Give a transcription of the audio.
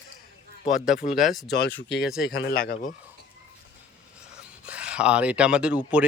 পদ্মা ফুল গাছ, জল শুকিয়ে গেছে, এখানে লাগাবো। আর এটা আমাদের উপরে।